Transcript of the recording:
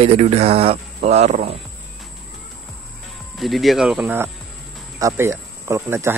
Jadi udah kelar. Jadi dia kalau kena apa ya, kalau kena cahaya.